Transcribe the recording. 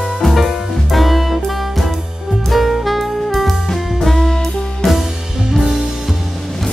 (no speech)